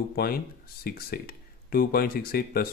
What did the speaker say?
2.68. 2.68 plus.